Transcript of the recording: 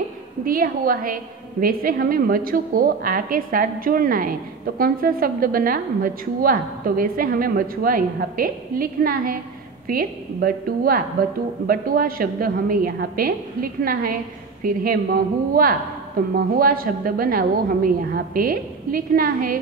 दिया हुआ है। वैसे हमें मच्छू को आ के साथ जोड़ना है, तो कौन सा शब्द बना? मछुआ। तो वैसे हमें मछुआ यहाँ पे लिखना है। फिर बटुआ, बटुआ शब्द हमें यहाँ पे लिखना है। फिर है महुआ, तो महुआ शब्द बना वो हमें यहाँ पे लिखना है।